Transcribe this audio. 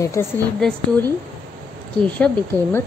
Let us read the story. Keshav became a